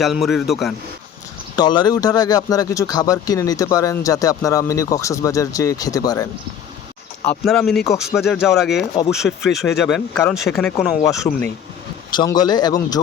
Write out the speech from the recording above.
ঝালমুড়ির দোকান। ট্রলারে ওঠার আগে আপনারা কিছু খাবার কিনে নিতে পারেন, যাতে আপনারা মিনি কক্সবাজার যেয়ে খেতে পারেন। আপনারা মিনি কক্সবাজার যাওয়ার আগে অবশ্যই ফ্রেশ হয়ে যাবেন, কারণ সেখানে কোনো ওয়াশরুম নেই। জঙ্গলে এবং।